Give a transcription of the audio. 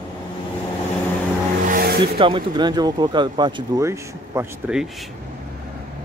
Se ficar muito grande, eu vou colocar parte 2, parte 3.